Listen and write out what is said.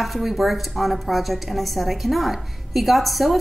After we worked on a project and I said I cannot. He got so